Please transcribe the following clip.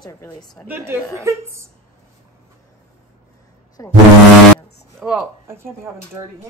Are really sweaty. The difference. Well, I can't be having dirty hands.